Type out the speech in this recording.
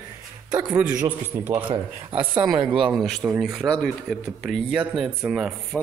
Так вроде жесткость неплохая. А самое главное, что в них радует, это приятная цена.